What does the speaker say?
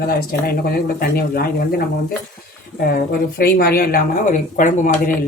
வச்சிட்டேன்னா இன்னும் கொஞ்சம் கூட தண்ணி விடலாம். இது வந்து நம்ம வந்து ஒரு ஃப்ரை மாதிரியும் இல்லாமல் ஒரு குழம்பு மாதிரியும்.